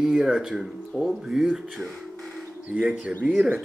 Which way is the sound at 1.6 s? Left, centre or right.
Centre.